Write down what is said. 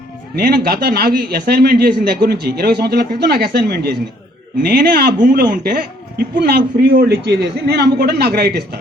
నేను నాకు అసైన్మెంట్ చేసిన దగ్గర నుంచి 20 సంవత్సరాల క్రితం నాకు అసైన్మెంట్ చేసింది. నేనే ఆ భూమిలో ఉంటే ఇప్పుడు నాకు ఫ్రీ హోల్డ్ ఇచ్చేసేసి నేను అమ్ముకోవడానికి నాకు రైట్ ఇస్తారు.